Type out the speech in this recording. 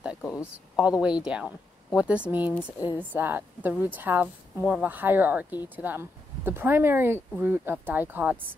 that goes all the way down. What this means is that the roots have more of a hierarchy to them. The primary root of dicots